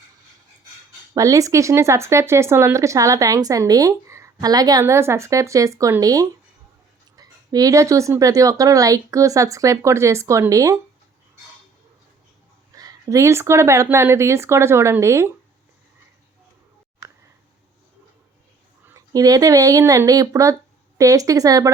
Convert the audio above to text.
Valli's కిచెన్ని subscribe చేసిన వాళ్ళందరికీ చాలా thanks అండి. అలాగే అందరూ సబ్స్క్రైబ్ చేసుకోండి. వీడియో చూసిన ప్రతి ఒక్కరూ లైక్, సబ్స్క్రైబ్ కూడా చేసుకోండి. రీల్స్ కూడా పెడుతున్నాను, రీల్స్ కూడా చూడండి. ఇదైతే వేగిందండి. ఇప్పుడు టేస్ట్కి సరిపడా.